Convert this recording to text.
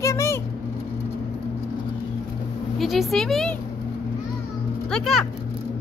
At me. Did you see me? Look up.